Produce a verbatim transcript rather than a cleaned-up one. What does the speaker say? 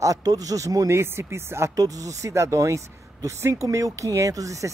A todos os munícipes, a todos os cidadãos dos cinco mil quinhentos e sessenta.